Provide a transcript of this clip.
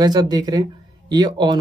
Guys आप देख रहे हैं ये ऑन।